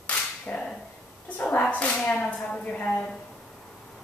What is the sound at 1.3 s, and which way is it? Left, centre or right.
A woman's voice, left.